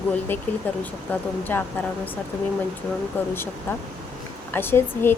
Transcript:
गोल देखील करू शकता. तुमच्या आकारानुसार तुम्ही मंचुरियन करू शकता. असेच हे.